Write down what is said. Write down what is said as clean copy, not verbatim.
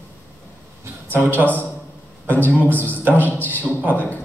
Cały czas będzie mógł zdarzyć ci się upadek.